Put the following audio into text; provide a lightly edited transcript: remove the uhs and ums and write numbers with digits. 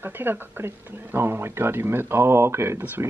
手が隠れてたね。 Oh my God, you missed. Oh, okay. That's what.